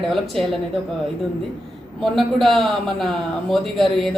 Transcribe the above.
Develop చేయాలనేది ఒక ఇది ఉంది. మొన్న కూడా మన మోదీ గారు ఏదో.